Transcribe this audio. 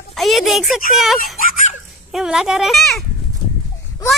ये देख सकते हैं आप, ये हमला कर रहे हैं।